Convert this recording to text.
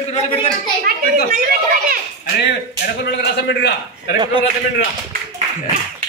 అరే ఎనకొండ రసం పెట్టురా, ఎనకొండ రసం పెట్టురా.